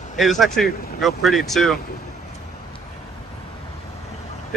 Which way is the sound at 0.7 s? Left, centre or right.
Left.